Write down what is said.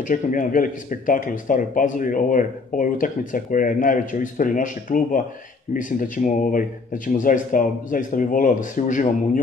Očekujem jedan veliki spektakl u Staroj Pazovi. Ovo je utakmica koja je najveća u istoriji našeg kluba i mislim da ćemo zaista bi voleo da svi uživamo u njoj.